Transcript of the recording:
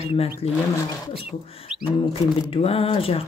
مات ليا، ما نعرف est-ce que ممكن بالدواء جا.